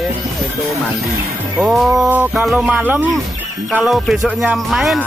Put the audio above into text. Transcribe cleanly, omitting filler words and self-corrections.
Itu mandi. Oh, kalau malam, kalau besoknya main.